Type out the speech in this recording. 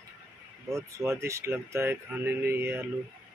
बहुत स्वादिष्ट लगता है खाने में ये आलू।